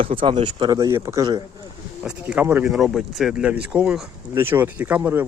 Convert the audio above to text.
Олександрович передає, покажи. Ось такі камери він робить. Це для військових. Для чого такі камери?